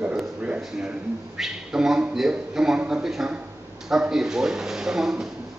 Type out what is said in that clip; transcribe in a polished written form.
Got a reaction out of him. Come on, yep, come on, up you come. Up here, boy, come on.